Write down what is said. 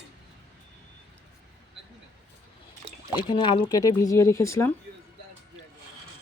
এখানে আলু কেটে ভিজিয়ে রেখেছিলাম।